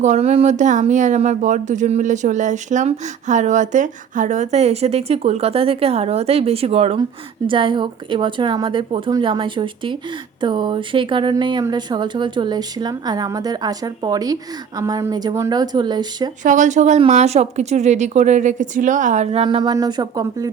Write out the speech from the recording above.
গরমের মধ্যে আমি আর আমার বর দুজন মিলে চলে আসলাম হাড়োয়াতে। হাড়োয়াতে এসে দেখছি কলকাতা থেকে হাড়োয়াতেই বেশি গরম। যাই হোক, এবছর আমাদের প্রথম জামাই ষষ্ঠী, তো সেই কারণেই আমরা সকাল সকাল চলে এসেছিলাম। আর আমাদের আসার পরই আমার মেজো বোনরাও চলে এসছে। সকাল সকাল মা সব কিছু রেডি করে রেখেছিলো আর রান্নাবান্নাও সব কমপ্লিট।